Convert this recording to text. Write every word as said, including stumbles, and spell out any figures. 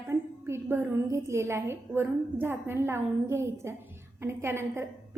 आपण पीठ भरून घेतलेलं आहे. वरून झाकण लावून घ्यायचं आणि त्यानंतर.